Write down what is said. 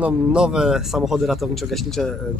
Nowe samochody ratowniczo-gaśnicze.